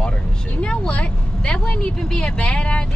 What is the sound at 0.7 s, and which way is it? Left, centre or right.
Vehicle, left.